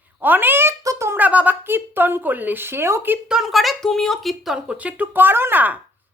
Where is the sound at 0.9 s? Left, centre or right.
Right.